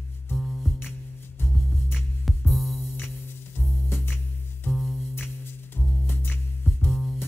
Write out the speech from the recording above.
(no speech)